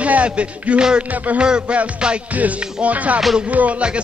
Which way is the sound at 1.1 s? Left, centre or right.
Right.